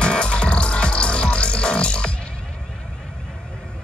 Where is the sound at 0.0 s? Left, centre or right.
Left.